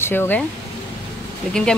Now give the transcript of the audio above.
अच्छे हो गए, लेकिन क्या।